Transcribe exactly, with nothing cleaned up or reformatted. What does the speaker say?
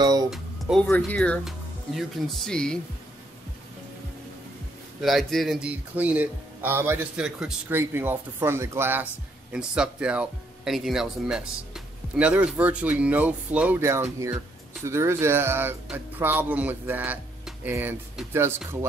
So over here, you can see that I did indeed clean it. Um, I just did a quick scraping off the front of the glass and sucked out anything that was a mess. Now there is virtually no flow down here, so there is a, a problem with that, and it does collect.